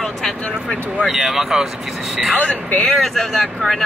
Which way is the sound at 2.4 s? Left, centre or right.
Left.